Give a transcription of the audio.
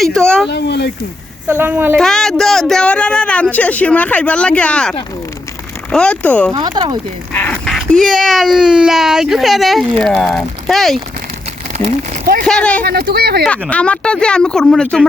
এই তো। আসসালামু আলাইকুম। তা দেওরারা রাঁধছে সীমা খাইবার লাগে আর। ও তো। ইয়াল্লা, এগু কেরে? এই। কেরে? আমারটা যে আমি করবো না, তোমরা।